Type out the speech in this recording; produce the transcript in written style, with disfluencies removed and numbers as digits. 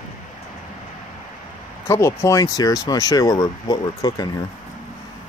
A couple of points here. I just want to show you what we're cooking here.